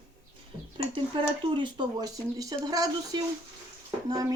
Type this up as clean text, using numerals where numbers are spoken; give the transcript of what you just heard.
При температурі 180 градусів на